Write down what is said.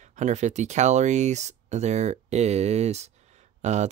150 calories. There is